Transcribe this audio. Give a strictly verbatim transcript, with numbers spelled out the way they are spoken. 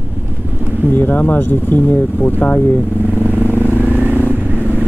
Miramaž dikine potaje.